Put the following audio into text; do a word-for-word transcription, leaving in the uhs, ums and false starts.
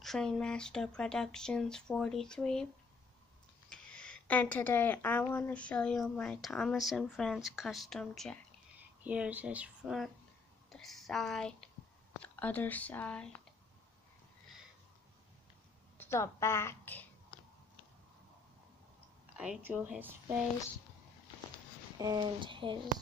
Trainmaster Productions forty-three, and today I want to show you my Thomas and Friends custom Jack. Here's his front, the side, the other side, the back. I drew his face and his